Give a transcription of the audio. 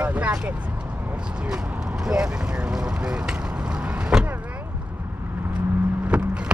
Packets. Let's do Yeah. In here a little bit. Yeah, right?